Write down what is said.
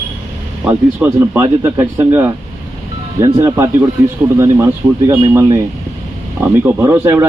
వాళ్ళు తీసుకోవాల్సిన బాధ్యత ఖచ్చితంగా జనసేన పార్టీ కూడా తీసుకుంటుందని మనస్ఫూర్తిగా మిమ్మల్ని మీకు భరోసా ఇవ్వడానికి.